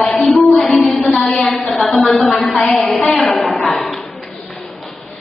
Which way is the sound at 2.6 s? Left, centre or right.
Centre.